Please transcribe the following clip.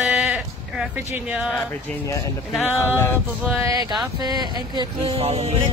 Virginia. Virginia and the Now, bye-bye, Agape and Quickly.